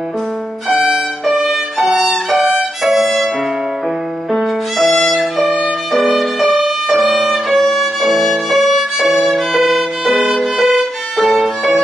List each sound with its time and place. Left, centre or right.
0.7 s music: centre
1.2 s violin: centre
4.3 s music: centre
6.0 s violin: centre
11.1 s violin: centre
11.4 s violin: centre